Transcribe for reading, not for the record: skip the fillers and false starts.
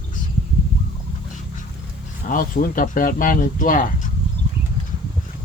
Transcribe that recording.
เอา 0 กับ 8 มาหนึ่งตัว